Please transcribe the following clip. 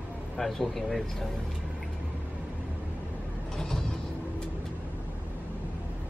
I was walking away this time.